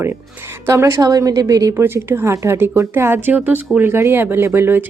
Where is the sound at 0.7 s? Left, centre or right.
Right.